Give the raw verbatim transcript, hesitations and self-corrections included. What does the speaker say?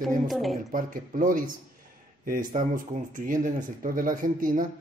Tenemos con el Parque Ploris, eh, estamos construyendo en el sector de la Argentina.